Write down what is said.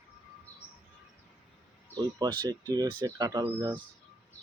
ওই পাশে একটি রয়েছে কাঁঠাল গাছ।